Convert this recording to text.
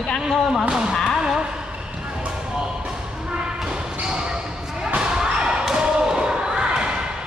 Ăn thôi mà anh còn thả nữa.